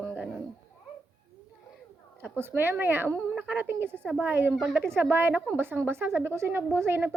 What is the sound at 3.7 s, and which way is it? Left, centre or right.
A woman's voice, right.